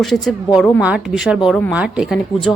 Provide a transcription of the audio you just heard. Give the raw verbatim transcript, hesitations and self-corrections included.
বসেছে, বড় মাঠ, বিশাল বড় মাঠ, এখানে পুজো।